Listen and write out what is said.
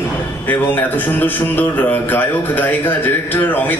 এবং এত সুন্দর সুন্দর গায়ক গায়িকা, ডিরেক্টর অমিত।